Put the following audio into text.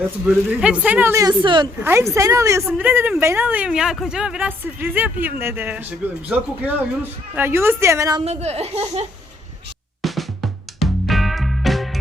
Hayatım böyle değil. Hep sen alıyorsun. Hep sen alıyorsun. Bir de dedim ben alayım ya. Kocama biraz sürpriz yapayım dedi. Teşekkür ederim. Güzel kokuyor ha Yunus. Ya Yunus diye hemen anladı.